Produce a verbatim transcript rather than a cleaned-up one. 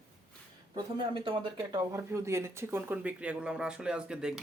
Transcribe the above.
প্রথমে আমি তোমাদেরকে একটা ওভারভিউ দিয়ে নিচ্ছি কোন কোন বিক্রিয়াগুলো আমরা আসলে আজকে দেখব।